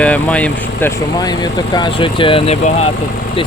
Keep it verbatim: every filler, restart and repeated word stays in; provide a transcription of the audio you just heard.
Маємо те, що маємо, як то кажуть, небагато.